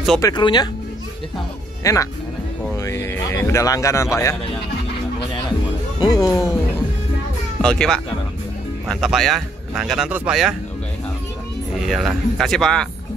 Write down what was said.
Sopir krunya? Enak. Oh, iya. Udah langganan Pak ya. Pokoknya enak semua. Oke Pak. Mantap Pak ya. Langganan terus Pak ya. Oke, alhamdulillah. Iyalah. Kasih Pak.